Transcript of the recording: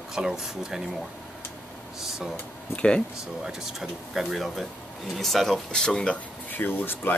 Color of fruit anymore. So Okay. So I just try to get rid of it instead of showing the huge black.